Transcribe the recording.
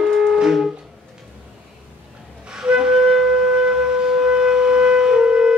(no speech)